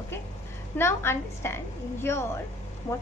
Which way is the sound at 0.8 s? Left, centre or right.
Centre.